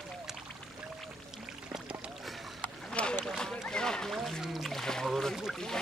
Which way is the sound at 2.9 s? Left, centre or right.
Left.